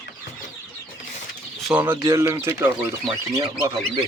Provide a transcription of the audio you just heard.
Sonra diğerlerini tekrar koyduk makineye. Bakalım.